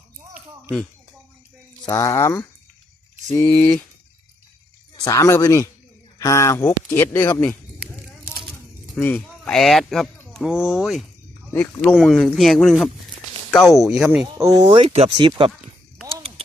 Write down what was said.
นี่ สาม สี่ สามเลยครับตัวนี้ ห้า หก เจ็ดด้วยครับนี่ นี่ แปดครับ โอ้ย นี่ลงมาเฮียกนึงครับ เก้าอีกครับนี่ โอ้ย เกือบ 10 ครับ